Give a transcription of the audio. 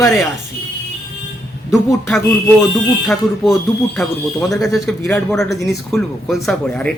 এবারে আসি দুপুর ঠাকুরপো, দুপুর ঠাকুরপো, দুপুর ঠাকুরপো। তোমাদের কাছে আজকে বিরাট বড় একটা জিনিস খুলবো খোলসা করে, আর।